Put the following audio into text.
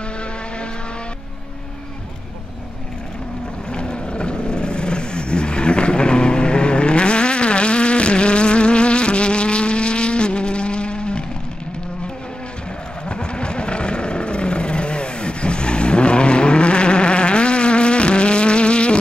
(no speech)